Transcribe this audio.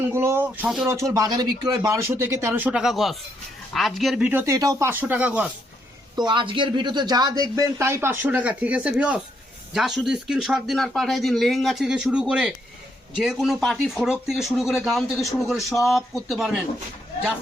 গুলো সচরাচর বাজারে বিক্রি হয় 1200 থেকে 1300 টাকা গজ। আজকের ভিডিওতে এটাও 500 টাকা গজ। তো আজকের ভিডিওতে যা দেখবেন তাই 500 টাকা, ঠিক আছে ভিউয়ার্স? যা শুধু স্ক্রিনশট দিন আর পাঠিয়ে দিন। লেহেঙ্গা থেকে শুরু করে যে কোনো পার্টি ফ্রক থেকে শুরু করে গাউন থেকে শুরু করে সব করতে পারবেন। যা।